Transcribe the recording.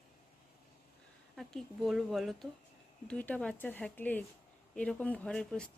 আর কি বলবো বলো তো, দুইটা বাচ্চা থাকলে এরকম ঘরের পরিস্থিতি।